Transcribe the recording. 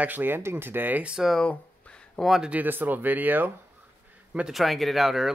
Actually ending today, so I wanted to do this little video. I meant to try and get it out early.